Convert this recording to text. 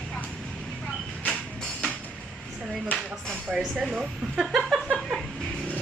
Sanay magbukas ng parcel, oh.